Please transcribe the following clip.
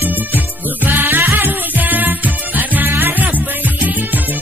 Gurbaa aruusaa karaa rabbayii.